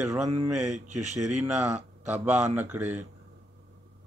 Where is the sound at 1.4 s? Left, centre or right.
Centre.